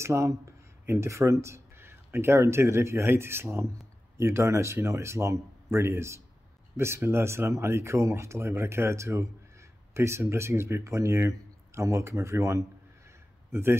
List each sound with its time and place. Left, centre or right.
0.0 s speech: right